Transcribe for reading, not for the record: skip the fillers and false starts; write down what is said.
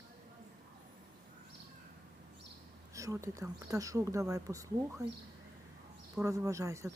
Що ти там? Пташок давай послухай, порозважайся.